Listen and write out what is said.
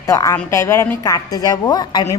তো আমটা এবার আমি কাটতে যাব। আমি।